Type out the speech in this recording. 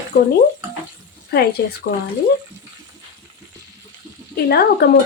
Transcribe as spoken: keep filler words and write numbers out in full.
కొని ఫ్రై చేసుకోవాలి. ఇలా ఒక మూత.